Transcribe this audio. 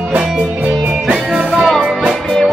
Sing along, maybe.